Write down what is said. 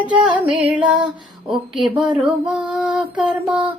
ಅಜಾಮಿಳ ಉಕ್ಕಿ ಬರುವ ಕರ್ಮ.